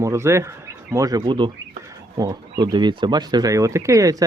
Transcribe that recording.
Морози, може буду. О, тут дивіться, бачите, вже і отаке яйце.